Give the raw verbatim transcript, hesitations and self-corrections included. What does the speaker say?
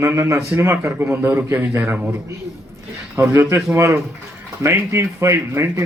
ನನ್ನನ್ನು cinema ಕರ್ಕೊಂಡ್ಬಂದವರು K V Jayaram ಅವರು. ಅವ್ರ ಜೊತೆ ಸುಮಾರು nineteen five nineteen.